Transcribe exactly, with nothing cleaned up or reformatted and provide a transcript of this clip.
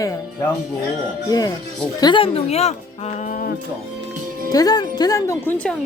대한국. 예. 계산동이요? 아. 군청. 계산, 계산동 군청.